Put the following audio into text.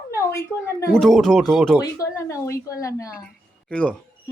না, ওই গলা না। উঠো উঠো উঠো উঠো। ওই গলা না, ওই গলা না। কি গো?